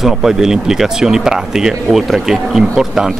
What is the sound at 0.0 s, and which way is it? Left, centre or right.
A woman's voice, centre.